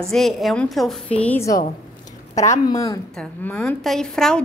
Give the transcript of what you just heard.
Fazer é um que eu fiz, ó, pra manta, manta e fraldinha.